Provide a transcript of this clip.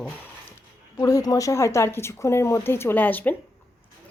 পুরোহিত মশাই হয়তো আর কিছুক্ষণের মধ্যেই চলে আসবেন।